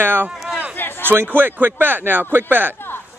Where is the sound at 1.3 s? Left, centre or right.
Right.